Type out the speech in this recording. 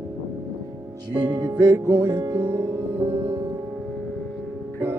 De vergonha dor.